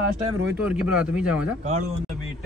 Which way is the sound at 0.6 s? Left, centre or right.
Centre.